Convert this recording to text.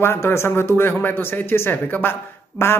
Bạn, tôi là Sun Vertu đây. Hôm nay tôi sẽ chia sẻ với các bạn ba.